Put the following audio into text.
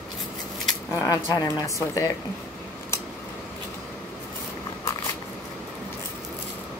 I don't have time to mess with it.